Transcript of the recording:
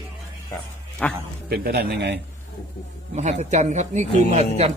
ครับ เป็นไปได้ยังไง มหัศจรรย์ครับ นี่คือมหัศจรรย์